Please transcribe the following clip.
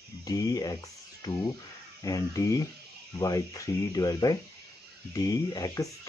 dx2 and dy3 divided by dx3.